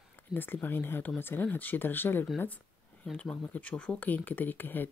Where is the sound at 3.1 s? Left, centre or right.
Left.